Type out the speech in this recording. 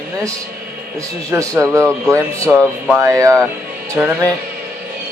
This is just a little glimpse of my tournament.